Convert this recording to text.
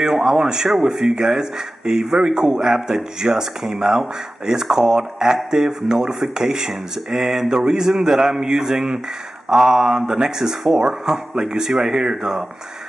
I want to share with you guys a very cool app that just came out. It's called ActiveNotifications, and the reason that I'm using the Nexus 4, like you see right here, the